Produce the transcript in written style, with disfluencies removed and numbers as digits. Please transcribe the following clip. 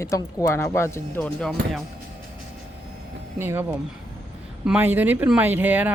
ต้องกลัวนะว่าจะโดนย้อมแมว นี่ครับผม ไม้ตัวนี้เป็นไม้แท้นะ